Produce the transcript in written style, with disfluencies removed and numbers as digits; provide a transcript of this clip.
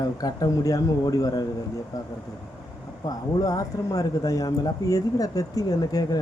கட்ட முடியாமல் ஓடி வர்றாரு வெளியே பார்க்குறதுக்கு. அப்போ அவ்வளோ ஆத்திரமாக இருக்குதா என் மேலே? அப்போ எதுக்குடா பெத்திங்க என்ன கேட்குறேன்.